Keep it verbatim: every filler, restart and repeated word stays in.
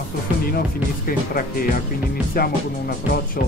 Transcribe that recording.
Nostro sondino finisca in trachea, quindi iniziamo con un approccio.